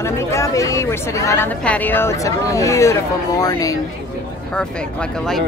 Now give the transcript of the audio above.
Mikabi, we're sitting out on the patio. It's a beautiful morning. Perfect, like a light